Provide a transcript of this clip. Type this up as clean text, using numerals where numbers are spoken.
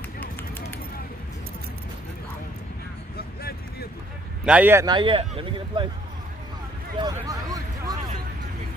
Not yet, not yet. Let me get in place.